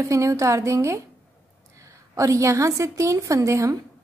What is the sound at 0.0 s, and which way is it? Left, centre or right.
A woman's voice, right.